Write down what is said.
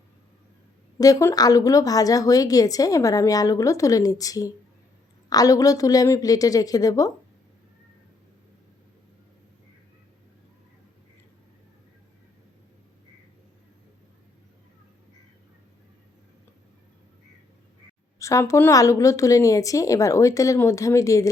দেখুন আলুগুলো ভাজা হয়ে গিয়েছে। এবার আমি আলুগুলো তুলে নিচ্ছি। আলুগুলো তুলে আমি প্লেটে রেখে দেব। সম্পূর্ণ আলুগুলো তুলে নিয়েছি। এবার ওই তেলের মধ্যে আমি দিয়ে দিলাম।